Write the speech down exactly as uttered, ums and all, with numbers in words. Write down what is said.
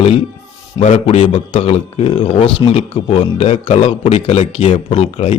வரக்கூடிய பக்தர்களுக்கு rose milk போன்ற கலர் பொடி கலக்கிய பொருட்களை.